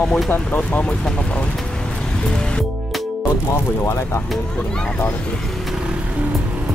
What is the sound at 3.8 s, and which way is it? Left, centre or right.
Speech, left.